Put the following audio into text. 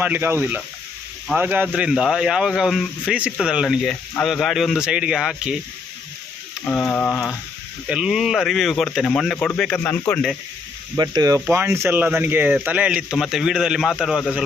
ಮಾಡಲಿಕ್ಕೆ ಆಗುವುದಿಲ್ಲ. ಹಾಗಾದ್ರಿಂದ ಯಾವಾಗ ಒಂದು ಫ್ರೀ ಸಿಗ್ತದಲ್ಲ ನನಗೆ, ಆಗ ಗಾಡಿ ಒಂದು ಸೈಡ್ಗೆ ಹಾಕಿ ಎಲ್ಲ ರಿವ್ಯೂ ಕೊಡ್ತೇನೆ. ಮೊನ್ನೆ ಕೊಡಬೇಕಂತ ಅಂದ್ಕೊಂಡೆ, ಬಟ್ ಪಾಯಿಂಟ್ಸ್ ಎಲ್ಲ ನನಗೆ ತಲೆಯಲ್ಲಿತ್ತು, ಮತ್ತು ವೀಡಿಯೋದಲ್ಲಿ ಮಾತಾಡುವಾಗ ಸ್ವಲ್ಪ.